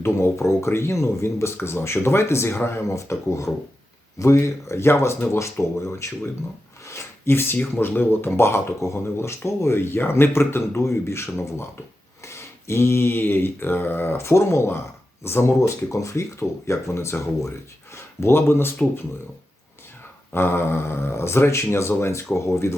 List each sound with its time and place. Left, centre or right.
0.0 s speech: left
2.9 s speech: left
6.8 s rub: left
7.5 s speech: left
12.2 s mantra: left
14.2 s speech: left
15.6 s speech: left
17.9 s speech: left
20.3 s speech: left